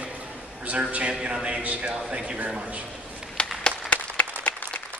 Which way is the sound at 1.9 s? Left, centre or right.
Right.